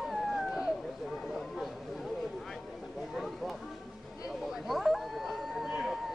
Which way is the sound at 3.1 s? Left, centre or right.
Centre.